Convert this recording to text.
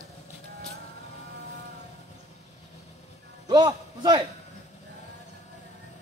Dua, selesai.